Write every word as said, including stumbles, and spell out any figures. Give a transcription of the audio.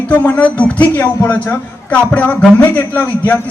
તો મને દુઃખથી કહેવું પડે છે કે આપણે હવે ગમે તેટલા વિદ્યાર્થી.